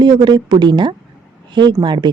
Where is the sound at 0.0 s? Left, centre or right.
Right.